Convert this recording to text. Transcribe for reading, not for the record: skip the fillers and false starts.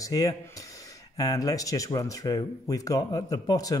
Here, and let's just run through. We've got at the bottom